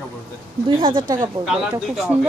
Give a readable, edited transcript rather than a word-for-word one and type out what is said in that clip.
2000 টাকা পড়বে। এটা খুব সুন্দর।